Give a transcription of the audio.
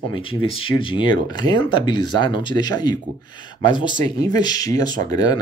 Principalmente investir dinheiro, rentabilizar não te deixa rico. Mas você investir a sua grana.